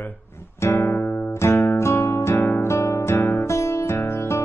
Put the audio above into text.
(no speech)